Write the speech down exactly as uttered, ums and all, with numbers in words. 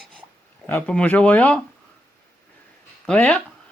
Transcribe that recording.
아빠 무서워요? 또예요?